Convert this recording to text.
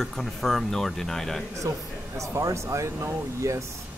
Confirm nor deny that. So, as far as I know, yes.